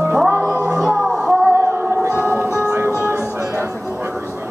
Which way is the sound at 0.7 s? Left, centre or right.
Centre.